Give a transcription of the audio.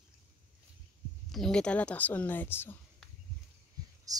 Dem get a lot of sunlight, so.